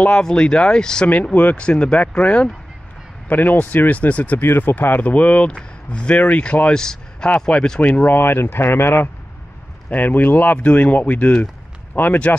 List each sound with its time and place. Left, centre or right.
0.0 s speech: centre
1.0 s speech: left
1.6 s speech: left
3.3 s speech: left
4.4 s speech: left
5.1 s speech: left
6.8 s speech: centre
7.2 s speech: left
7.8 s speech: left
8.2 s speech: left
9.8 s speech: left